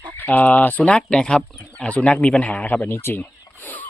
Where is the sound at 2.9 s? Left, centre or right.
Left.